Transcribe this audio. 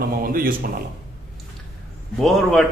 நம்ம வந்து யூஸ் பண்ணலாம். போர்.